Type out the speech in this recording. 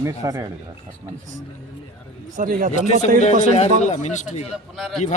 Sir ಹೇಳಿದ್ರ sir. Sir, ಈಗ 95% ministry. ಈ.